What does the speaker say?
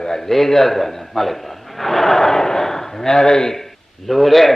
ကလေးစားစွာနဲ့မှတ်လိုက်ပါ။ခင်ဗျားတို့လိုတဲ့။